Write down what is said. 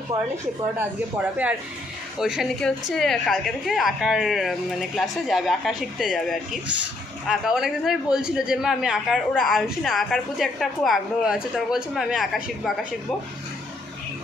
পড়ালে সে পড়াটা আজকে পড়াবে। আর ঐশানীকে হচ্ছে কালকে থেকে আঁকার মানে ক্লাসে যাবে, আঁকা শিখতে যাবে আর কি। আঁকা অনেকদিন ধরে বলছিল যে মা আমি আঁকার, ওরা আয়ুষী না আঁকার প্রতি একটা খুব আগ্রহ আছে, তারপর বলছে মা আমি আঁকা শিখবো, আঁকা শিখবো।